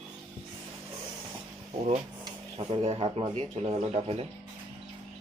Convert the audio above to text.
পুরো সাপের গায়ে হাত না দিয়ে চলে গেল ডাফেলে।